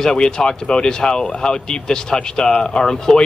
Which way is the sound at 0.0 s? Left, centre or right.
Centre.